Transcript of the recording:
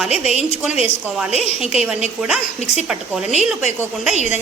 వేయించుకొని వేసుకోవాలి. ఇంకా ఇవన్నీ కూడా మిక్సీ పట్టుకోవాలి. నీళ్లు పోయకోకుండా ఈ విధంగా.